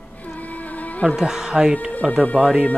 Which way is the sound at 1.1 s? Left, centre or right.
Centre.